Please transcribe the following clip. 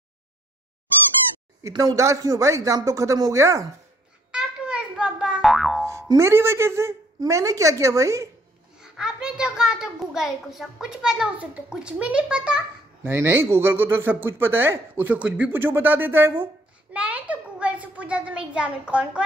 इतना उदास क्यों भाई? एग्जाम तो खत्म हो गया। आपके बाबा। मेरी वजह से? मैंने क्या किया भाई? आपने तो कहा था गूगल को सब कुछ पता, उसे तो कुछ भी नहीं पता। नहीं नहीं, गूगल को तो सब कुछ पता है, उसे कुछ भी पूछो बता देता है वो। मैंने तो गूगल से पूछा था मैं एग्जाम में कौन कौन।